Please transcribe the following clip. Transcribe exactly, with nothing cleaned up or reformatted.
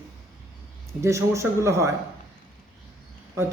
যে সমস্যাগুলো হয়।